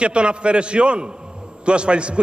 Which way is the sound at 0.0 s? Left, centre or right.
Right.